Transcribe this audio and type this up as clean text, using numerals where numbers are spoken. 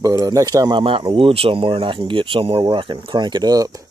But next time I'm out in the woods somewhere and I can get somewhere where I can crank it up,